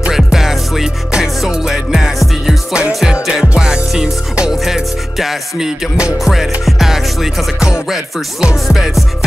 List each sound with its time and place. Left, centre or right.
0.1 s music: centre
7.9 s music: centre